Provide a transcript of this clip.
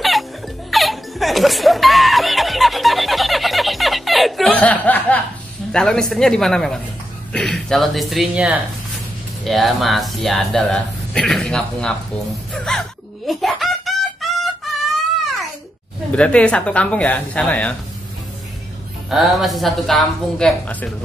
Calon istrinya di mana memang? Calon istrinya ya masih ada lah, masih ngapung-ngapung. Berarti satu kampung ya di sana ya? Masih satu kampung, Kep. Masih satu.